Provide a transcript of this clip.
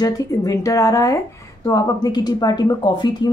Winter आ रहा है तो आप अपनी किटी पार्टी में कॉफ़ी थीम।